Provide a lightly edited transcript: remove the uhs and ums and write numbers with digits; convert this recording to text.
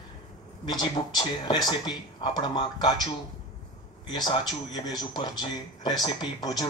બીજી બુક છે રેસિપી. આપણામાં કાચું એ સાચું એ બેઝ ઉપર જે રેસિપી ભોજન.